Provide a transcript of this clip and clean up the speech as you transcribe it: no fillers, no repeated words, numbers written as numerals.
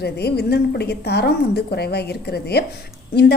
விந்தணுக்களுடைய தரம் வந்து குறைவாக இருக்கிறது. இந்த